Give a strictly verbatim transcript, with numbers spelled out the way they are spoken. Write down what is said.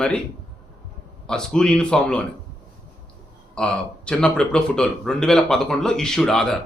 మరి ఆ స్కూల్ యూనిఫామ్లోనే చిన్నప్పుడు ఎప్పుడో ఫోటోలు, రెండు వేల పదకొండులో ఇష్యూడ్ ఆధార్.